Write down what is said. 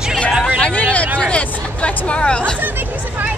I need to do this by tomorrow. Also, thank you, Safari.